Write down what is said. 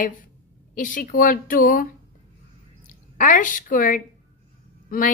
Is equal to r squared.